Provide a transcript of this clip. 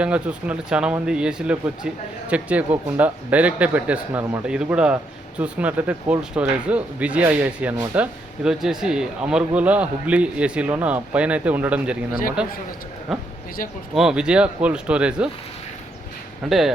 ముఖ్యంగా చూసుకున్నట్లయితే చాలా మంది ఏసీలోకి వచ్చి చెక్ చేయకోకుండా డైరెక్టే పెట్టేసుకున్నారు అనమాట. ఇది కూడా చూసుకున్నట్లయితే కోల్డ్ స్టోరేజ్ విజయ ఏసీ అనమాట. ఇది వచ్చేసి అమర్గూల హుబ్లీ ఏసీలోన పైన అయితే ఉండడం జరిగింది అనమాట. విజయ కోల్డ్ స్టోరేజ్ అంటే.